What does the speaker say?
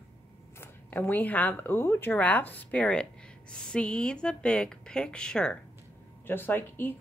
And we have, ooh, giraffe spirit. See the big picture. Just like eagle.